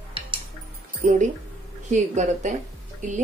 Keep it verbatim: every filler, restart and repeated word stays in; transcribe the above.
ನೋಡಿ, ಹೀಗೆ ಬರುತ್ತೆ. ಇಲ್ಲಿ.